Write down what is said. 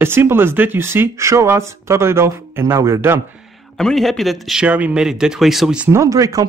As simple as that, you see, show ads, toggle it off, and now we're done. I'm really happy that Xiaomi made it that way, so it's not very